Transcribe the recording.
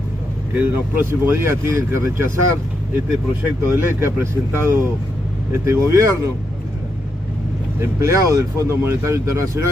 Que en los próximos días tienen que rechazar este proyecto de ley que ha presentado este gobierno, empleado del Fondo Monetario Internacional.